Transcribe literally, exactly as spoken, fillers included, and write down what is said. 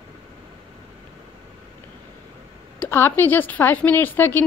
तो आपने just five minutes तक इन।